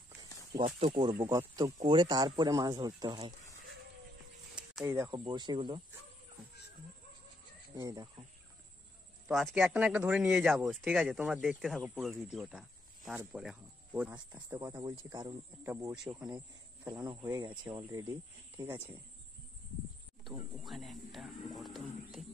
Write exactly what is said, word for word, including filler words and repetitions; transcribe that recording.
গর্ত করব, গর্ত করে তারপরে মাছ ধরতে হয়। এই দেখো বড়শিগুলো, এই দেখো। তো আজকে একটা না একটা ধরে নিয়ে যাবো, ঠিক আছে? তোমরা দেখতে থাকো পুরো ভিডিওটা, তারপরে হয়। ও আস্তে আস্তে কথা বলছি কারণ একটা বড়শি ওখানে ফেলানো হয়ে গেছে অলরেডি, ঠিক আছে? তো ওখানে একটা গর্তের মধ্যে।